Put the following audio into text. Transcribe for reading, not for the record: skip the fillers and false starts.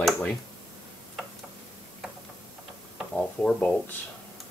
Lately. All four bolts.